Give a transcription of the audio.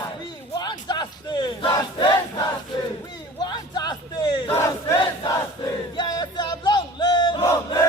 We want justice. Justice, justice. We want justice. Justice, justice. TISF long live. Long live.